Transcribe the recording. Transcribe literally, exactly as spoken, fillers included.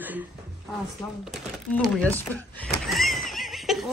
А, Слава. Ну, я ж.